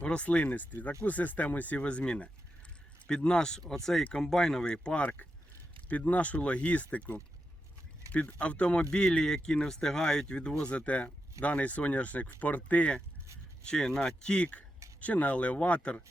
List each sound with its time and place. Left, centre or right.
0.0 s speech: left
5.0 s speech: left
13.7 s speech: centre